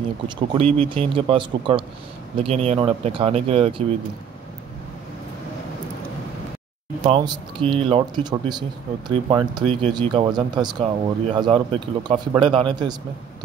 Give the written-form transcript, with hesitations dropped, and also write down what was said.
कुछ कुकड़ी भी थी इनके पास, कुकड़, लेकिन ये इन्होंने अपने खाने के लिए रखी हुई थी। पाउंड्स की लॉट थी छोटी सी, और 3.3 kg का वज़न था इसका, और ये 1000 रुपये किलो। काफ़ी बड़े दाने थे इसमें।